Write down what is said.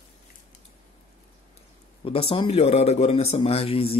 Vou dar só uma melhorada agora nessa margenzinha.